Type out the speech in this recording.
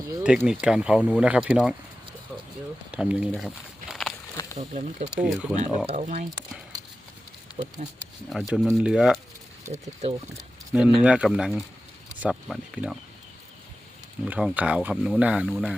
เทคนิคการเผาหนูนะครับ พี่น้อง ออกอยู่ ทำอย่างนี้นะครับ ออกแล้วมันก็ฟู เกลี่ยขนออก ขึ้นมาเผาไหมกดมา เอาจนมันเหลือ เหลือแต่ตัว เนื้อกับหนังสับมานี่พี่น้องหนูทองขาวครับหนูหน้าหนูหน้า